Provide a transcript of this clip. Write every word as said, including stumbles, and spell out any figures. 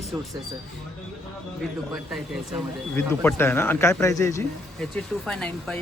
Suits आहे sir, with दुपट्टा आहे त्याच्यामध्ये. विथ दुपट्टा आहे ना? आणि काय प्राइस आहे याची? ह्याची to five nine five.